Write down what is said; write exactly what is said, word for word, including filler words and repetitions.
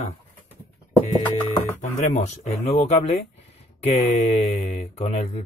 Eh, pondremos el nuevo cable que con el